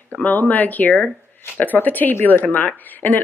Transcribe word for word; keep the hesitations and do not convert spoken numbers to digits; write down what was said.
Got my little mug here. That's what the tea be looking like. And then